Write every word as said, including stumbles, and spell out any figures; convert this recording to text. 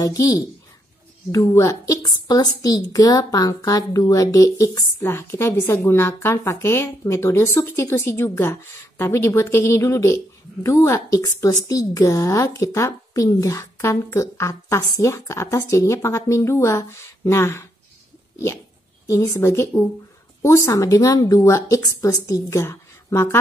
Lagi dua X plus tiga pangkat dua D X. Lah, kita bisa gunakan pakai metode substitusi juga. Tapi dibuat kayak gini dulu deh. dua X plus tiga kita pindahkan ke atas ya. Ke atas jadinya pangkat min dua. Nah, ya, ini sebagai U. U sama dengan dua X plus tiga. Maka